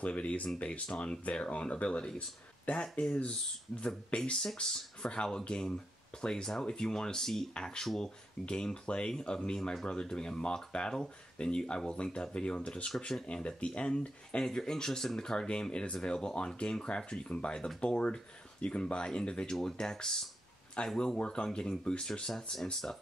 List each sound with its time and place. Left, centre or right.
0.0 s speech: left
9.6 s speech: centre; by 14.4 s left
14.4 s speech: centre
22.3 s speech: centre